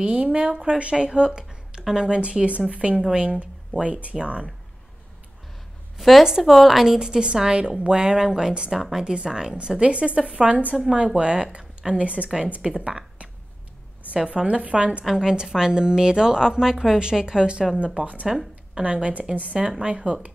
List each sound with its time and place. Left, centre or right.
0.0 s a woman's voice: right
5.9 s a woman's voice: centre
7.0 s a woman's voice: right
15.0 s a woman's voice: centre
18.3 s a woman's voice: centre
18.8 s a woman's voice: right